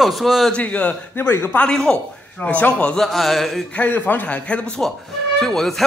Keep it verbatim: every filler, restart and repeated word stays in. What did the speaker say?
我说这个那边有个八零后小伙子，呃，开这个房产开的不错，所以我就采。